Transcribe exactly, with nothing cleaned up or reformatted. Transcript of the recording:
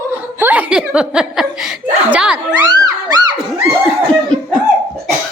যা।